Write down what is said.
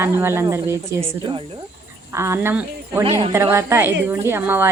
వాళ్ళందరూ వెయిట్ చేస్తుర్రు. ఆ అన్నం వండిన తర్వాత ఇదిగోండి అమ్మవారి.